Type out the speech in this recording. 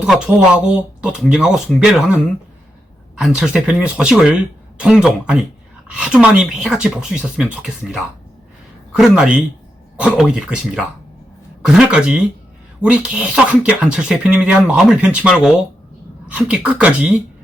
모두가 좋아하고 또 존경하고 숭배를 하는 안철수 대표님의 소식을 종종, 아니 아주 많이 매일같이 볼 수 있었으면 좋겠습니다. 그런 날이 곧 오게 될 것입니다. 그날까지 우리 계속 함께 안철수 대표님에 대한 마음을 변치 말고 함께 끝까지.